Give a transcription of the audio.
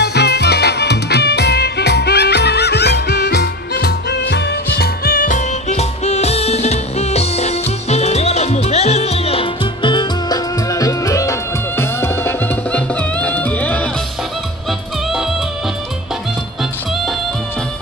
(no speech)